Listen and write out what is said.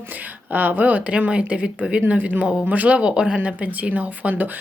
ви отримаєте відповідну відмову. Можливо, органи пенсійного фонду.